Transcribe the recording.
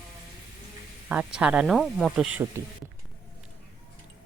আর ছাড়ানো মটরশুঁটি।